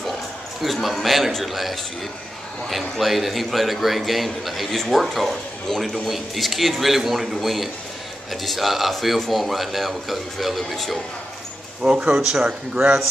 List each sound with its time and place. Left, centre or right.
0.6 s a man's voice: centre
3.0 s a man's voice: centre
11.8 s a man's voice: right
12.2 s a man's voice: centre
12.4 s a man's voice: right